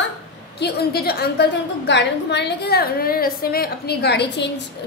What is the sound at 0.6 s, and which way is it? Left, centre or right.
A woman's voice, left.